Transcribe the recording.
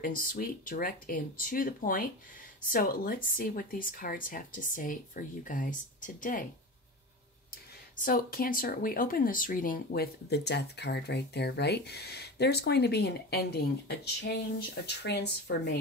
And sweet, direct, and to the point. So let's see what these cards have to say for you guys today. So Cancer, we open this reading with the Death card right there, right? There's going to be an ending, a change, a transformation.